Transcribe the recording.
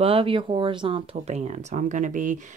Above your horizontal band. So I'm going to be